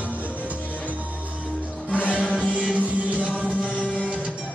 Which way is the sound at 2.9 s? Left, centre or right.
Right.